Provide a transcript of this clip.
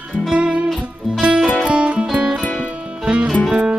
(no speech)